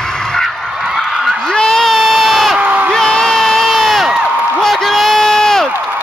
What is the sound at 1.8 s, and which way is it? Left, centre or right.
Crowd, centre.